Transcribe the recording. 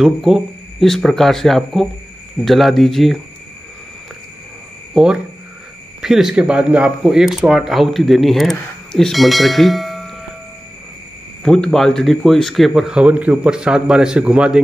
धूप को इस प्रकार से आपको जला दीजिए और फिर इसके बाद में आपको 108 आहुति देनी है इस मंत्र की। भूत बालजड़ी को इसके ऊपर हवन के ऊपर 7 बार ऐसे घुमा देंगे।